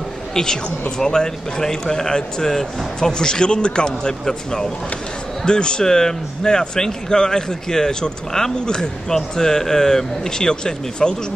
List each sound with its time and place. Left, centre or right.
0.3 s a man's voice: centre